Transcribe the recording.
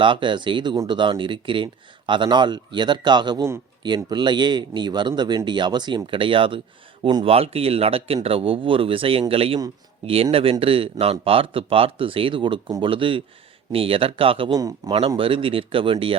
செய்து கொண்டுதான் இருக்கிறேன். அதனால் எதற்காகவும் என் பிள்ளையே நீ வருந்த வேண்டிய அவசியம் கிடையாது. உன் வாழ்க்கையில் நடக்கின்ற ஒவ்வொரு விஷயங்களையும் என்னவென்று நான் பார்த்து பார்த்து செய்து கொடுக்கும் பொழுது நீ எதற்காகவும் மனம் வருந்தி நிற்க வேண்டிய